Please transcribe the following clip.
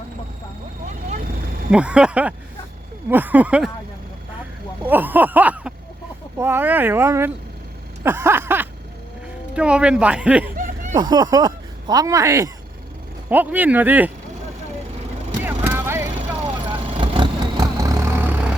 โอ้ ว่าไงว่ามัน จะมาเป็นใบ โอ้โห ของใหม่ 6 มิลพอดี เนี่ยมาไว้ที่เก่าอะ